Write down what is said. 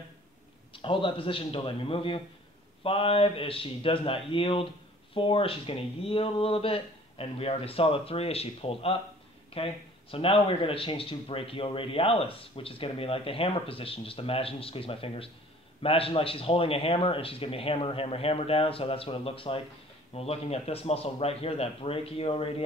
Hold that position, don't let me move you. 5 is she does not yield. 4, she's going to yield a little bit. And we already saw the 3 as she pulled up. Okay, so now we're going to change to brachioradialis, which is going to be like the hammer position. Just imagine, squeeze my fingers. Imagine like she's holding a hammer and she's going to be hammer, hammer, hammer down. So that's what it looks like. We're looking at this muscle right here, that brachioradialis.